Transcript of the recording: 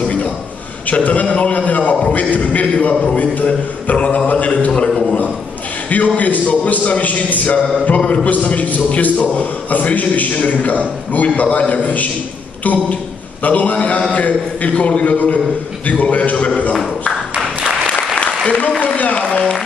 Attività. Certamente non le andiamo a promettere, né li va a promettere per una campagna elettorale comunale. Io ho chiesto questa amicizia, proprio per questa amicizia ho chiesto a Felice di scendere in campo, lui, il papà, gli amici, tutti. Da domani anche il coordinatore di collegio Peppe D'Ambrosio. E non vogliamo